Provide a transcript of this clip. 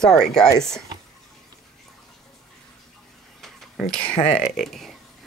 Sorry, guys. Okay.